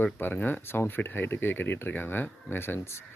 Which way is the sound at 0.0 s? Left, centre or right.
Left.